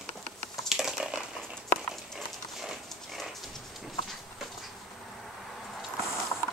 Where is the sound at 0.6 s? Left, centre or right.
Centre.